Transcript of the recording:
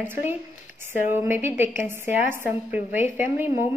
So maybe they can share some private family moments.